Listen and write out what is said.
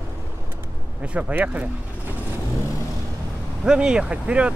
Ну что, поехали? Куда мне ехать? Вперед?